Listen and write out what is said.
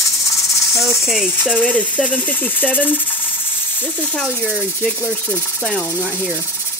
Okay, so it is 7:57. This is how your jiggler should sound right here.